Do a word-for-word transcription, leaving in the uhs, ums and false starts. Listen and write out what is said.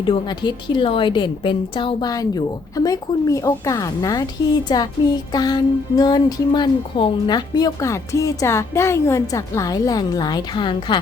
ดวงอาทิตย์ที่ลอยเด่นเป็นเจ้าบ้านอยู่ทำให้คุณมีโอกาสนะที่จะมีการเงินที่มั่นคงนะ มีโอกาสที่จะได้เงินจากหลายแหล่งหลายทางค่ะ